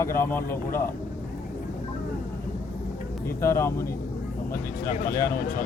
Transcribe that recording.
గ్రామాల్లో కూడా సీతారాముని సంబంధించిన కళ్యాణోత్సవాలు.